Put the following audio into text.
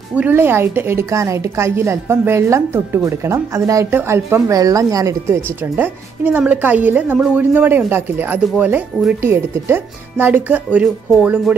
ഉരുളയായിട്ട് എടുക്കാനായിട്ട് കയ്യിൽ അല്പം വെള്ളം തൊട്ട് കൊടുക്കണം. അതിനായിട്ട് അല്പം വെള്ളം ഞാൻ എടുത്തു വെച്ചിട്ടുണ്ട്. ഇനി നമ്മൾ കയ്യിൽ നമ്മൾ ഉഴുന്നുവട ഉണ്ടാക്കില്ലേ അതുപോലെ ഉരുട്ടിയെടുത്തിട്ട് നടുക്ക് ഒരു ഹോളും കൂടെ.